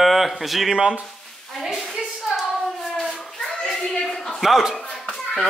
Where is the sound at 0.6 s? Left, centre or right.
Right.